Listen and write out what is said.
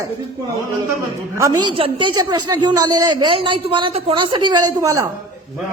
आम्ही जनतेचे प्रश्न घेऊन आलेले आहे. वेळ नाही तुम्हाला तर कोणासाठी वेळ आहे तुम्हाला?